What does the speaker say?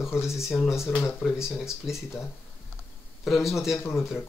Mejor decisión no hacer una prohibición explícita, pero al mismo tiempo me preocupa.